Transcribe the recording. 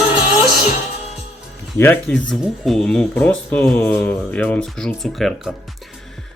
Якість звуку, ну просто, я вам скажу, цукерка.